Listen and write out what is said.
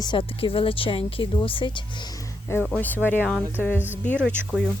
Такий величенький досить. Ось варіант з бірочкою.